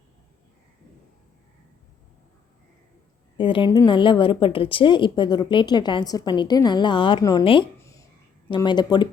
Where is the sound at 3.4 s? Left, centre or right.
Centre.